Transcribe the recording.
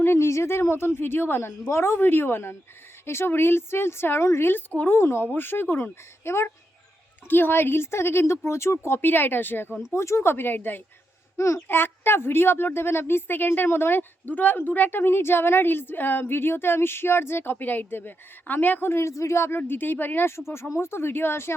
নিজেদের মতন ভিডিও বানান, বড় ভিডিও বানান, এসব রিলস ফিলস ছাড়ুন, রিলস করুন, অবশ্যই করুন। এবার কি হয়, রিলস থেকে কিন্তু প্রচুর কপিরাইট আসে, এখন প্রচুর কপিরাইট দেয়। একটা ভিডিও আপলোড দেবেন আপনি সেকেন্ডের মধ্যে, মানে দুটো একটা মিনিট যাবে না রিলস ভিডিওতে, আমি শিওর যে কপিরাইট দেবে। আমি এখন reels video upload দিতেই পারি না, সমস্ত ভিডিও আসে।